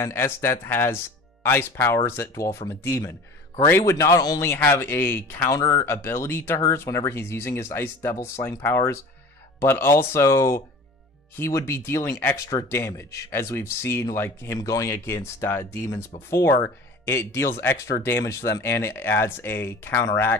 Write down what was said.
And Esdeath has ice powers that dwell from a demon. Gray would not only have a counter ability to hers whenever he's using his Ice Devil Slaying powers, but also he would be dealing extra damage. As we've seen, like him going against demons before, it deals extra damage to them and it adds a counteract.